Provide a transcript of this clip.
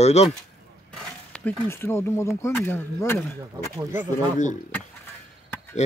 Koydum. Peki üstüne odun modun koymayacaksınız mı? Böyle mi? Üstüne bir.